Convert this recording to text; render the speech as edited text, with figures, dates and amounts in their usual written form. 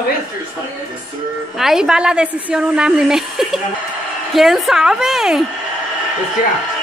Ahí va la decisión unánime. ¿Quién sabe? Es que